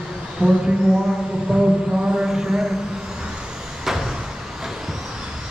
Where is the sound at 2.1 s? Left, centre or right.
Centre.